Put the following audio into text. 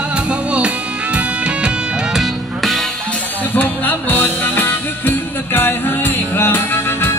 พะวง จะพงน้ำมนต์หรือคืนกายให้คลา